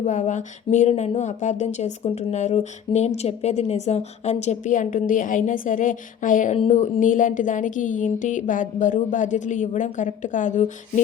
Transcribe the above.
బావా, మీరు నన్ను అపార్థం చేసుకుంటున్నారు. నేను చెప్పేది నిజం అని చెప్పి అంటుంది. అయినా సరే నువ్వు నీలాంటి దానికి ఈ ఇంటి బరువు బాధ్యతలు ఇవ్వడం కరెక్ట్ కాదు.